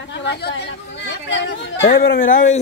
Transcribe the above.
Pero mira,